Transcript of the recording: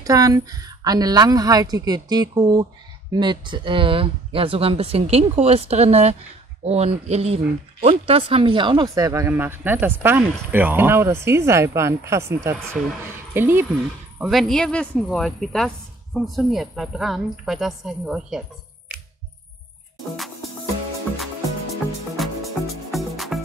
Eine langhaltige Deko mit, ja, sogar ein bisschen Ginkgo ist drinne. Und ihr Lieben, und das haben wir hier auch noch selber gemacht, ne? Das Band. Ja. Genau, das Sisalband passend dazu. Ihr Lieben, und wenn ihr wissen wollt, wie das funktioniert, bleibt dran, weil das zeigen wir euch jetzt.